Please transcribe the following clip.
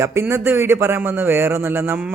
അപ്പം ഇന്നത്തെ വീഡിയോ പറയാൻ വന്ന വേറെ ഒന്നുമല്ല,